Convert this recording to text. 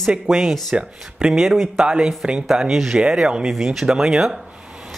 Sequência. Primeiro, Itália enfrenta a Nigéria às 1h20 da manhã.